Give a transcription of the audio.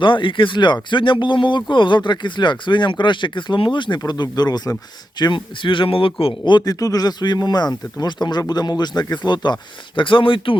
Да, і кисляк. Сьогодні було молоко, а завтра кисляк. Свиням краще кисломолочний продукт дорослим, чим свіже молоко. От і тут вже свої моменти, тому що там вже буде молочна кислота. Так само і тут.